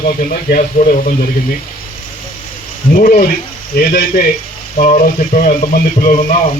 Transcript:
కింద గ్యాస్ కూడా ఇవ్వడం జరిగింది. మూడవది ఏదైతే మనం ఆ రోజు చెప్పామో, ఎంతమంది పిల్లలు ఉన్నా.